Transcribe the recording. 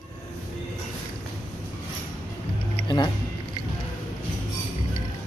Enak.